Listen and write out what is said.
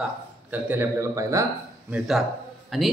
करतेले आपल्याला पाहायला मिळतात. आणि.